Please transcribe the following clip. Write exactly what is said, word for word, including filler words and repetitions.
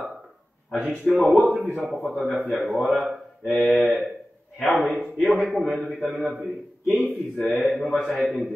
A gente tem uma outra visão para a fotografia agora. É, realmente, eu recomendo Vitamina V. Quem fizer não vai se arrepender.